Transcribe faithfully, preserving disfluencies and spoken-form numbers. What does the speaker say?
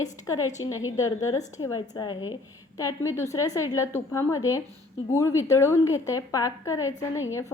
Paste करायची नाही, दरदरच ठेवायचं आहे. त्यात मी दुसऱ्या साईडला तुपामध्ये गूळ वितळवून घेत आहे. पाक करायचा नाही आहे.